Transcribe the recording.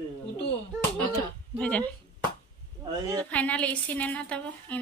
ᱩᱛᱩ, ᱵᱷᱟᱡᱟ᱾ ᱵᱷᱟᱡᱟ᱾ ᱯᱷᱟᱭᱱᱟᱞᱤ ᱤᱥᱤᱱ ᱮᱱᱟ ᱛᱟᱵᱚ᱾